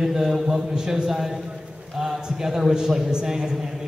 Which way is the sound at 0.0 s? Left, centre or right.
Centre.